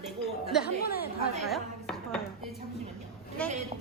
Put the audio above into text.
네, 한 번에 다 할까요? 좋아요. 네, 잠시만요. 네.